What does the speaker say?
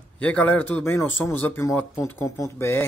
E aí galera, tudo bem? Nós somos upmoto.com.br.